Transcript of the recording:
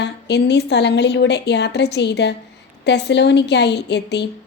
എന്നീ സ്ഥലങ്ങളിലൂടെ യാത്ര ചെയ്ത് തെസ്സലോനിക്യായിൽ എത്തി.